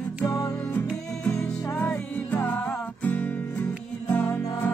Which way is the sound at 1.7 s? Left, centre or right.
Centre.